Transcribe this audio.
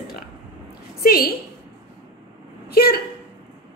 See, here.